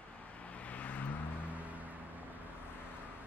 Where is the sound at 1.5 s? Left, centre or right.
Right.